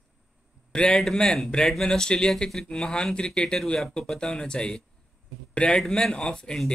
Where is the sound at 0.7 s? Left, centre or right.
Centre.